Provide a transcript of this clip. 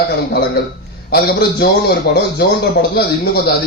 காணும் காலங்கள். அதுக்கப்புறம் ஜோன் ஒரு படம். ஜோன்ற படத்துல அது இன்னும் கொஞ்சம் அதிகம்.